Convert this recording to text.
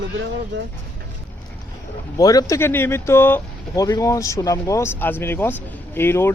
ভৈরব থেকে নিয়মিত হবিগঞ্জ, সুনামগঞ্জ, আজমিরীগঞ্জ এই রোড।